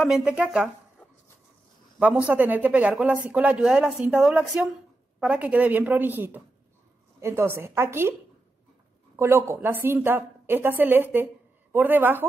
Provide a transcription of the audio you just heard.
Solamente que acá vamos a tener que pegar con la ayuda de la cinta doble acción para que quede bien prolijito. Entonces, aquí coloco la cinta, esta celeste, por debajo.